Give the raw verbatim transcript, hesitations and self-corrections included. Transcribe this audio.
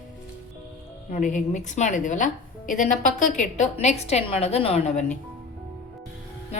ನೋಡಿ, ಹೀಗೆ ಮಿಕ್ಸ್ ಮಾಡಿದ್ದೀವಲ್ಲ, ಇದನ್ನು ಪಕ್ಕಕ್ಕಿಟ್ಟು ನೆಕ್ಸ್ಟ್ ಏನು ಮಾಡೋದು ನೋಡೋಣ ಬನ್ನಿ.